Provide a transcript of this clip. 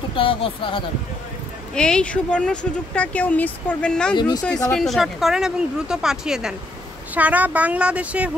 টাকা গজ রাখা যাবে। এই সুবর্ণ সুযোগটা কেউ মিস করবেন না, দ্রুত স্ক্রিনশট করেন এবং দ্রুত পাঠিয়ে দেন। সারা বাংলাদেশে।